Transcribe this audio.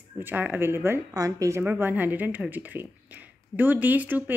which are available on page number 133. Do these two